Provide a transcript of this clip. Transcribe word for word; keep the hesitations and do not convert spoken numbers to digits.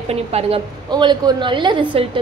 பண்ணி பாருங்கள். உங்களுக்கு ஒரு நல்ல ரிசல்ட்டு.